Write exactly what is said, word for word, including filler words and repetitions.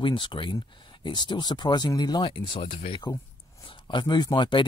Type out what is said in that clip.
Windscreen, it's still surprisingly light inside the vehicle. I've moved my bed.